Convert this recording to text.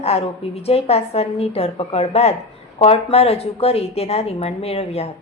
આરોપી વિજય પાસવાનની ધરપકડ બાદ કોર્ટમાં રજૂ કરી તેના રિમાન્ડ મેળવ્યા હતા.